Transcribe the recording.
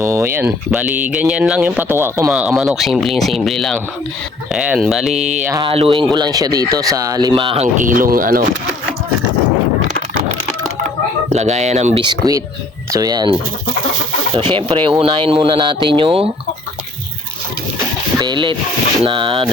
So ayan, bali ganyan lang yung patuka ko mga kamanok, simpleng simple lang. Ayan, bali hahaluin ko lang siya dito sa 5 kilong ano, lagayan ng biskwit. So yan. So syempre unahin muna natin yung pellet na.